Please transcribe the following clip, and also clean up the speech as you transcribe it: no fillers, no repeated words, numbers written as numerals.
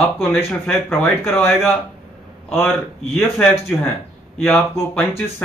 आपको national flag provide करवाएगा और ये फ्लैग्स जो हैं ये आपको 25।